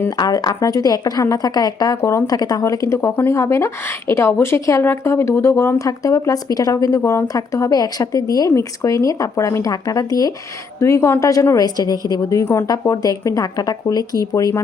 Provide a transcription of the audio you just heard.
আর আপনার যদি একটা ঠান্ডা থাকা একটা গরম থাকে তাহলে কিন্তু কখনোই হবে না, এটা অবশ্যই খেয়াল রাখতে হবে। দুধও গরম থাকতে হবে, প্লাস পিঠাটাও কিন্তু গরম থাকতে হবে। একসাথে দিয়ে মিক্স করে নিয়ে তারপর আমি ঢাকনাটা দিয়ে 2 ঘন্টার জন্য রেস্টে রেখে দেবো। 2 ঘন্টা পর দেখবেন ঢাকনাটা খুলে কী পরিমাণ।